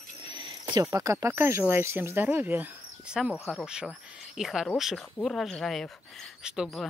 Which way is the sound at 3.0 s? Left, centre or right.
Centre.